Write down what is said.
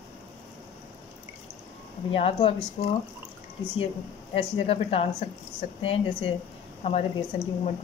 अब या तो आप इसको किसी ऐसी जगह पे टांग सकते हैं जैसे हमारे बेसन की अमूमन।